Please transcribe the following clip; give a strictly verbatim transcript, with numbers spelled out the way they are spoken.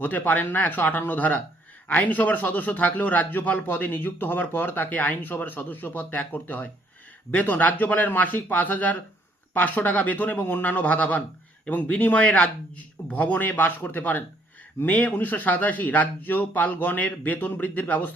হতে পারেন না, একশো আটান্ন ধারা। আইনসভার সদস্য থাকলেও রাজ্যপাল পদে নিযুক্ত হওয়ার পর তাকে আইনসভার সদস্য পদ ত্যাগ করতে হয়। বেতন, রাজ্যপালের মাসিক পাঁচ হাজার পাঁচশো টাকা বেতন এবং অন্যান্য ভাতা পান এবং বিনিময়ে রাজ ভবনে বাস করতে পারেন। মে উনিশশো সাতাশি রাজ্যপালগণের বেতন বৃদ্ধির ব্যবস্থা।